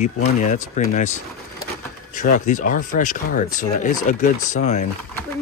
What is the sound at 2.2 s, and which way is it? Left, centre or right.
Speech, left.